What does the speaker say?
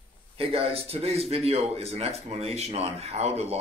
Hey guys, today's video is an explanation on how to